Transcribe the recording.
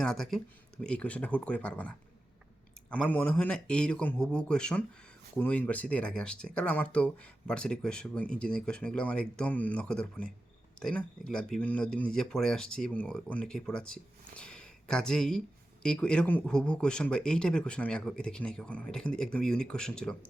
না থাকে, তুমি এই কোয়েশ্চনটা হুট করে পারবে না। আমার মনে হয় না এইরকম হুবহু কোয়েশ্চন কোনো ইউনিভার্সিটি এর আগে আসছে, কারণ আমার তো ভার্সিটি কোয়েশ্চন এবং ইঞ্জিনিয়ারিং কোয়েশ্চন এগুলো আমার একদম নখদর্পণে, তাই না? এগুলো বিভিন্ন দিন নিজে পড়ে আসছি এবং অনেকেই পড়াচ্ছি। কাজেই এরকম হুবহু কোয়েশ্চন বা এই টাইপের কোয়েশ্চন আমি আগে দেখি নাই কখনো। এটা কিন্তু একদম ইউনিক কোয়েশ্চন ছিল।